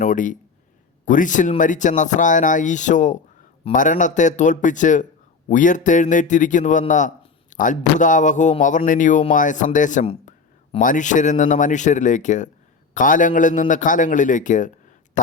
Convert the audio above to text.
ഓടി. കുരിശിൽ മരിച്ച നസ്രായനായ ഈശോ മരണത്തെ തോൽപ്പിച്ച് ഉയർത്തെഴുന്നേറ്റിരിക്കുന്നുവെന്ന അത്ഭുതാവഹവും അവർണ്ണനീയവുമായ സന്ദേശം മനുഷ്യരിൽ നിന്ന് മനുഷ്യരിലേക്ക്, കാലങ്ങളിൽ നിന്ന് കാലങ്ങളിലേക്ക്.